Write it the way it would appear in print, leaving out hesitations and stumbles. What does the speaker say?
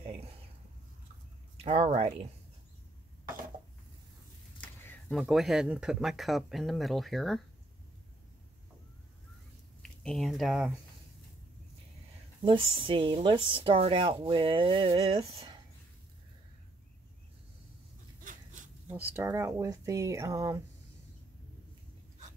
Okay. Alrighty. I'm going to go ahead and put my cup in the middle here. And let's see. Let's start out with the